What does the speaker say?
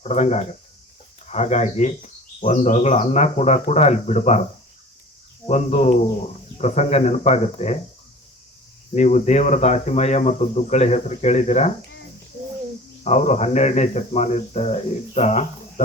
ಹೊಡೆದಂಗಾಗತ್ತೆ. ಹಾಗಾಗಿ ಒಂದು ಅಗಳು ಅನ್ನ ಕೂಡ ಕೂಡ ಅಲ್ಲಿ ಬಿಡಬಾರ್ದು. ಒಂದು ಪ್ರಸಂಗ ನೆನಪಾಗುತ್ತೆ. ನೀವು ದೇವರ ದಾಸಿಮಯ್ಯ ಮತ್ತು ದುಗ್ಗಳ ಹೆಸರು ಕೇಳಿದ್ದೀರಾ? ಅವರು 12ನೇ ಶತಮಾನದ ಇದ್ದ.